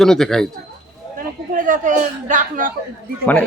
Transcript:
জন্য দেখাইছে। পুকুরে যাতে ডাক না দিতে। মানে।